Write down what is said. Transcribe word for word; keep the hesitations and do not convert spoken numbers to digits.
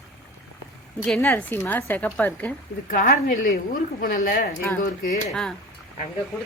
இது என்ன அரிசிமா செகப்பா இருக்கு? இது கார் நெல். ஊருக்கு போனல, எங்க ஊருக்கு. ஆ. அங்க.